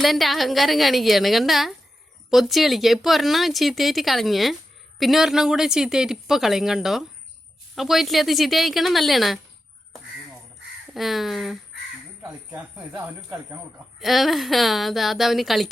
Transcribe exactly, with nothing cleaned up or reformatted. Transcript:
എന്റെ അഹങ്കാരം കാണിക്കുകയാണ് കണ്ടാ, പൊതിച്ച് കളിക്കുക. ഇപ്പോൾ ഒരെണ്ണം ചീത്തയായിട്ട് കളഞ്ഞ്, പിന്നെ ഒരെണ്ണം കൂടെ ചീത്തയായിട്ട് ഇപ്പോൾ കളയും കണ്ടോ. ആ പോയിട്ടില്ലേ? അത് ചീത്തയായിക്കണം നല്ലതാണ്. ആ. കളിക്കാൻ ഇത് അവന് കളിക്കാൻ കൊടുക്കാം. അത് അതവന് കളിക്കാം.